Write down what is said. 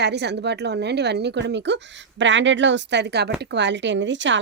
శారీస్ అందుబాటులో ఉన్నాయండి. ఇవన్నీ కూడా మీకు బ్రాండెడ్లో వస్తుంది కాబట్టి క్వాలిటీ అనేది చాలా.